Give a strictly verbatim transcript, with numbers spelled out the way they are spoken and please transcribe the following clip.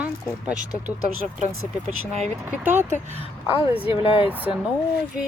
Бачите, тут вже, в принципі, починає відквітати, але з'являються нові.